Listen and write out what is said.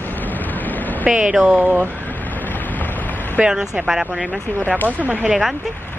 Pero no sé, para ponerme así en otra cosa más elegante.